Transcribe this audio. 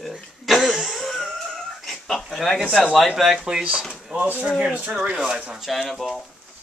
Can I get that light back, please? Well, let's turn here. Just turn the regular lights on. China ball.